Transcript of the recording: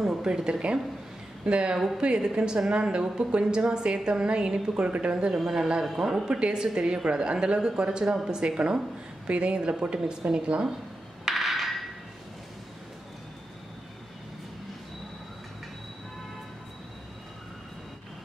உப்பு எடுத்திருக்கேன். இந்த உப்பு எதுக்குன்னு சொன்னால், அந்த உப்பு கொஞ்சமாக சேர்த்தோம்னா இனிப்பு கொழுக்கட்டை வந்து ரொம்ப நல்லாயிருக்கும். உப்பு டேஸ்ட்டு தெரியக்கூடாது, அந்தளவுக்கு குறைச்சி தான் உப்பு சேர்க்கணும். இப்போ இதையும் இதில் போட்டு மிக்ஸ் பண்ணிக்கலாம்.